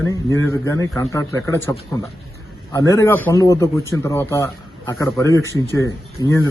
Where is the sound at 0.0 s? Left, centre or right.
Centre.